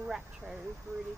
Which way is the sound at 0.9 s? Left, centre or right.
Right.